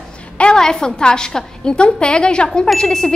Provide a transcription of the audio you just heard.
Ela é fantástica, então pega e já compartilha esse vídeo.